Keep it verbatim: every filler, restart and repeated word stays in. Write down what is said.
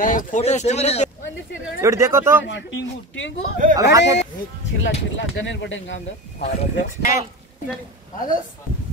Photo एवढी देखो तो। टिंगू टिंगू। छिल्ला छिल्ला गनेर बटे गाम।